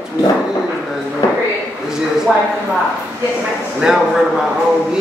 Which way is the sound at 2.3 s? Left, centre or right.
Centre.